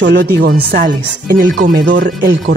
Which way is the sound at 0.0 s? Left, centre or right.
Right.